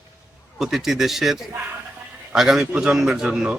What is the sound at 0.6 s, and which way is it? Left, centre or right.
Speech, centre.